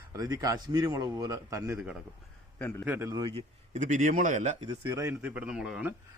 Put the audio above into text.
അതായത് ഈ കാശ്മീരി മുളക് പോലെ തന്നെ ഇത് കിടക്കും. കണ്ടില്ലേ, നോക്കി. ഇത് പിരിയമുളകല്ല, ഇത് സിറ ഇനത്തിൽപ്പെടുന്ന മുളകാണ്.